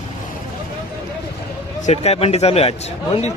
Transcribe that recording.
Set, काय मंडी चालू आहे आज? मंडी.